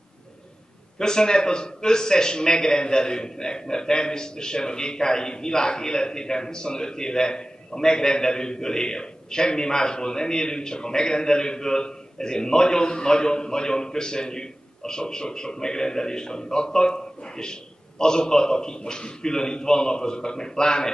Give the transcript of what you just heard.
Köszönet az összes megrendelőnknek, mert természetesen a GKI világ életében 25 éve a megrendelőkből él. Semmi másból nem élünk, csak a megrendelőkből, ezért nagyon-nagyon-nagyon köszönjük a sok-sok-sok megrendelést, amit adtak, és azokat, akik most itt külön itt vannak, azokat meg pláne.